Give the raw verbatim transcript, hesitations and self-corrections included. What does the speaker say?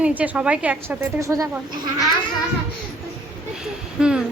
নিচে সবাইকে একসাথে, এটাকে সোজা কর। হুম।